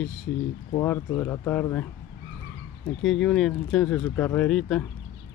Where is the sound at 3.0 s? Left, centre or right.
Centre.